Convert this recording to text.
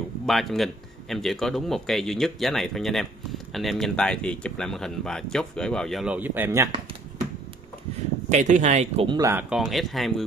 300.000. Em chỉ có đúng một cây duy nhất giá này thôi nha anh em. Anh em nhanh tay thì chụp lại màn hình và chốt gửi vào Zalo giúp em nha. Cây thứ hai cũng là con S20.